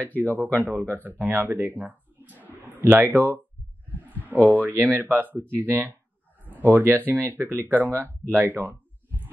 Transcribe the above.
चीज़ों को कंट्रोल कर सकता हूँ। यहाँ पे देखना लाइट ऑफ, और ये मेरे पास कुछ चीज़ें हैं, और जैसे ही मैं इस पर क्लिक करूँगा लाइट ऑन।